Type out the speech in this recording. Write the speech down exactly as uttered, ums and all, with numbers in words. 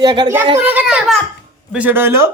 বিষয়টা হইলো।